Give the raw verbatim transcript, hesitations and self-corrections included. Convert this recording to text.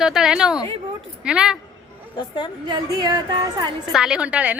ಹೋತಾಳೇನು ಏನ? ಜಲ್ದಿ ಹೇಳ್ತಾ ಸಾಲಿ. ಸಾಲಿ ಹೊಂಟಾಳೇನು?